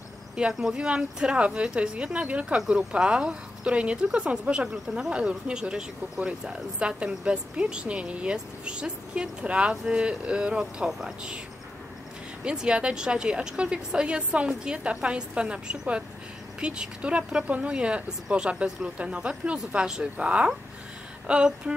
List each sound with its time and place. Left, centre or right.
0.4 s speech: centre
12.4 s speech: centre